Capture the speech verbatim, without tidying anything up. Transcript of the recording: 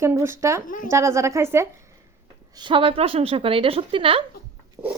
রোস্টটা যারা যারা খাইছে সবাই প্রশংসা করে, এটা সত্যি না?